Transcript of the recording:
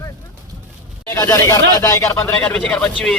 1000, 1000, 5, 10, 11, 15, 11, 20, 11, 25.